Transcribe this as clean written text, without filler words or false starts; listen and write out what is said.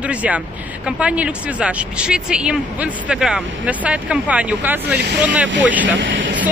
Друзья, компания «Люкс Визаж». Пишите им в Инстаграм, на сайт компании указана электронная почта.